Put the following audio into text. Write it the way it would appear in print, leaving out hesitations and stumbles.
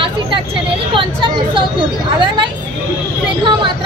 Touch అనేది కొంచెం miss అవుతుంది. అదర్వైజ్ సినిమా మాత్రం.